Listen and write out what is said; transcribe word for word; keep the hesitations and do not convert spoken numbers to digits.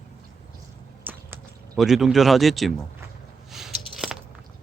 어리둥절하겠지 뭐.